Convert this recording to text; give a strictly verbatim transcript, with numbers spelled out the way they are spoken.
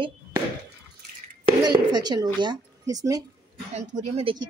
Fungal infection हो गया इसमें एंथोरियम में। देखिए।